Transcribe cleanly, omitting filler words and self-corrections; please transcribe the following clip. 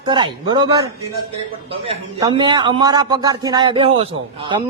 કરાય, બરોબર? તમે અમારા પગારથી અહીંયા બેહો છો. તમને.